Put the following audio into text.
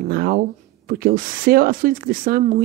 Porque a sua inscrição é muito